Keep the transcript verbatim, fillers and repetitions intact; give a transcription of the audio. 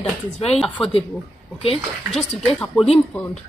That is very affordable, okay? Just to get tarpaulin pond.